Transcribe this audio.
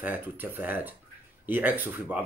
والتفاهات يعكسوا في بعض.